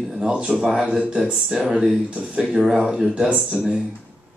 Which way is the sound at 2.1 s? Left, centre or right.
Right.